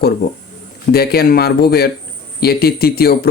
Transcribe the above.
করব। দেখেন মারবো ব্যাট, এটি তৃতীয়।